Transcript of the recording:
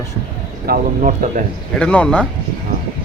কালো নটটা দেখেন। এটা নর না? হ্যাঁ।